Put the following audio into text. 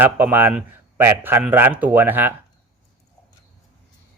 ประมาณ 8,000 ล้านตัวนะฮะ